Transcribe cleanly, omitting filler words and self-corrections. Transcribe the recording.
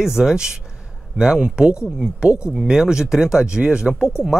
Antes, né, um pouco menos de 30 dias, né, um pouco mais.